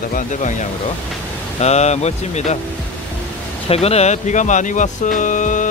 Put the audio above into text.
반대 방향으로. 아, 멋집니다. 최근에 비가 많이 왔어.